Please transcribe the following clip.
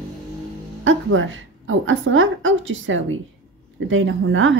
أكبر أو أصغر أو تساوي. لدينا هنا.